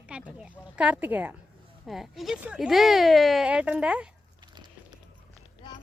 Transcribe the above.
കാർത്തികേയ. ഇത് ഏട്ടന്റെ.